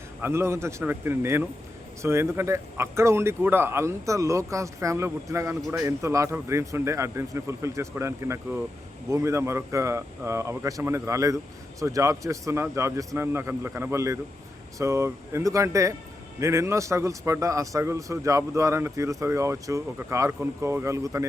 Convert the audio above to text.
అందులో నుంచి వచ్చిన వ్యక్తిని నేను. సో ఎందుకంటే అక్కడ ఉండి కూడా అంత లో కాస్ట్ ఫ్యామిలీలో పుట్టినా కానీ కూడా ఎంతో lot of dreams ఉండే. ఆ డ్రీమ్స్ని ఫుల్ఫిల్ చేసుకోవడానికి నాకు భూమి మీద మరొక అవకాశం అనేది రాలేదు. సో జాబ్ చేస్తున్నాను, నాకు అందులో కనబడలేదు. సో ఎందుకంటే నేను ఎన్నో స్ట్రగుల్స్ పడ్డా. ఆ స్ట్రగుల్స్ జాబ్ ద్వారానే తీరుస్తుంది కావచ్చు, ఒక కార్ కొనుక్కోగలుగుతానే.